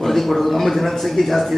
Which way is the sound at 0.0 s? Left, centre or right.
Centre.